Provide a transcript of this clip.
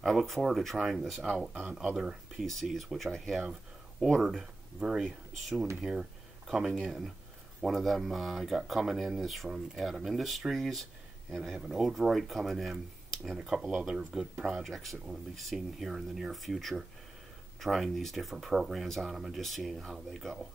I look forward to trying this out on other PCs, which I have ordered very soon here coming in. One of them I got coming in is from Atom Industries, and I have an Odroid coming in, and a couple other good projects that we'll be seeing here in the near future, trying these different programs on them and just seeing how they go.